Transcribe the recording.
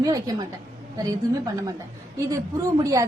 வைக்க மாட்டேன், வேற எதுவுமே பண்ண மாட்டேன். இது புருவ முடியாது.